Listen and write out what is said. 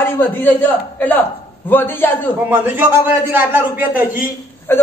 વધી જાય છે એટલે વધી જશે. પણ મને શું ખબર હતી કે આટલા રૂપિયા થશે? એ તો.